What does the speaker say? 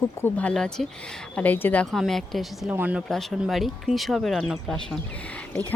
খুব খুব ভালো আছি। আর এই যে দেখো, আমি একটা এসেছিলাম অন্নপ্রাশন বাড়ি, কৃষকের অন্নপ্রাশন। এখানে।